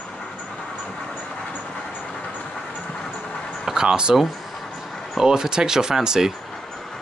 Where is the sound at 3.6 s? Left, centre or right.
Centre.